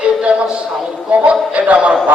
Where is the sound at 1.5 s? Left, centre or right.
Right.